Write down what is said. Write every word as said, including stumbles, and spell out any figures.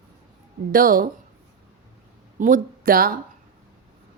ड मुद्दा.